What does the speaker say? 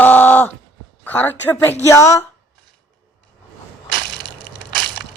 Kara köpek ya.